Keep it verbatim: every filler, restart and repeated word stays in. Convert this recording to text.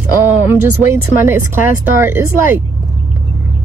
Um, I'm just waiting till my next class start. It's like